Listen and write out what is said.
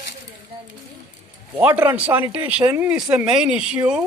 Water and sanitation is the main issue.